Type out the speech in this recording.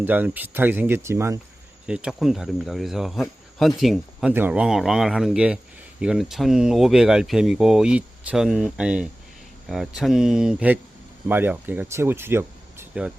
자는 비슷하게 생겼지만 조금 다릅니다. 그래서 헌팅을 왕을 하는 게 이거는 1500 RPM이고 2000 아니 1100 마력, 그러니까 최고 추력.